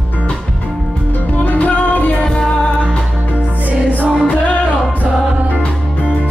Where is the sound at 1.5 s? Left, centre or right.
Left.